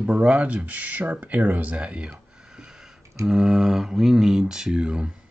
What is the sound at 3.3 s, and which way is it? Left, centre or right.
Speech, centre.